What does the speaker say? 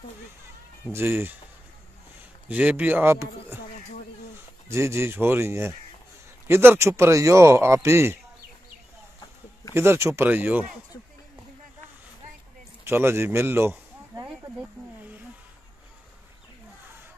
जी ये भी आप जी जी हो रही हैं। किधर छुप रही हो आप ही, किधर छुप रही हो? चलो जी मिल लो।